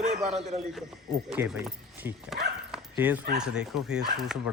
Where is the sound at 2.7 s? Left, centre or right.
Centre.